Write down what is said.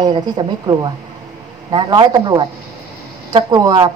ล่ะที่จะไม่กลัว นะร้อยตำรวจ จะกลัว